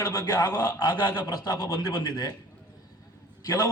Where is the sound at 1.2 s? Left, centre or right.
Left.